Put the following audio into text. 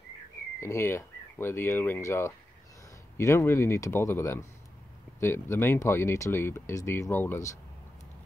In here, where the O-rings are, you don't really need to bother with them. The main part you need to lube is these rollers.